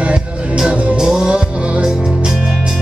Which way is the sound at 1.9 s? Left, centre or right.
Centre.